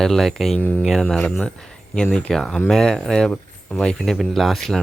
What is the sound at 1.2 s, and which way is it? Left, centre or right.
Speech, left.